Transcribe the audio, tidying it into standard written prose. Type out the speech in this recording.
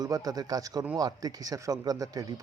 তাদের কাজকর্ম, আর্থিক হিসাব সংক্রান্ত একটা রিপোর্ট।